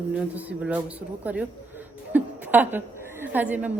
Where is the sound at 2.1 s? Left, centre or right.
Centre.